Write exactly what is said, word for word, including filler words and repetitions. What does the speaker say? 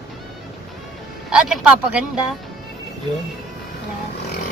At nagpapaganda. Yun. Yan.